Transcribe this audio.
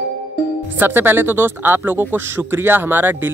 सबसे पहले तो दोस्त आप लोगों को शुक्रिया हमारा।